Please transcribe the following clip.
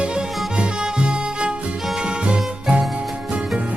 (no speech)